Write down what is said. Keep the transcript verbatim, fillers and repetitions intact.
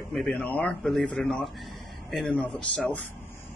Maybe an hour, believe it or not, in and of itself.